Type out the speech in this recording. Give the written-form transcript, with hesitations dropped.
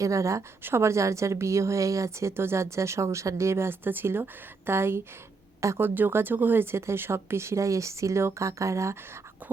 এনারা সবার যার যার বিয়ে হয়ে গেছে, তো যার যার সংসার নিয়ে ব্যস্ত ছিল, তাই এখন যোগাযোগ হয়েছে, তাই সব পিসিরাই এসেছিলো, কাকারা। খুব।